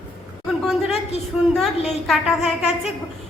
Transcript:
এখন বন্ধুরা কি সুন্দর লেই কাটা হয়ে গেছে।